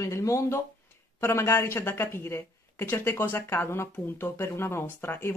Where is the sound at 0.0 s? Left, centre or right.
Left.